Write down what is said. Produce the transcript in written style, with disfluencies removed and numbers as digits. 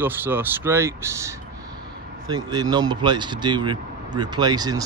Scuffs or scrapes. I think the number plates could do replacing.